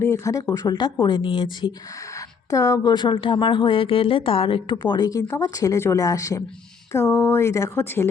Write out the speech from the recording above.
এখানে গোসলটা করে নিয়েছি। তো গোসলটা আমার হয়ে গেলে তার একটু পরে কিন্তু আমার ছেলে চলে আসে। তো এই দেখো ছেলে।